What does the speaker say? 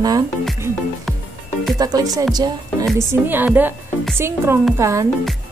Kita klik saja. Nah, di sini ada sinkronkan.